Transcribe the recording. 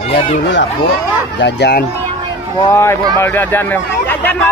Ya dulu lah, Bu, jajan. Wah, Ibu mau jajan ya. Jajan.